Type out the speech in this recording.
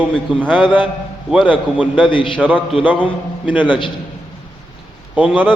Yevmikum hâzâ ve lekumullezî şerattu lehum minel ecri. Onlara